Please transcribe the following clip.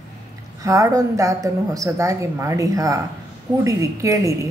ಹಾಡೊಂದಾತನು ಹೊಸದಾಗಿ ಮಾಡಿಹ, ಕೂಡಿರಿ ಕೇಳಿರಿ.